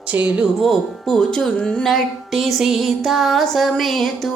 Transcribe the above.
చెలువొప్పుచున్నట్టి Sita సమేతు.